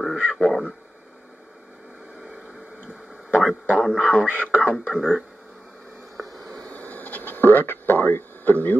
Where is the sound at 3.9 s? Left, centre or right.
Centre.